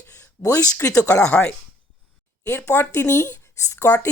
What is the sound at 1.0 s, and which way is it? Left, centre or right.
Speech, left.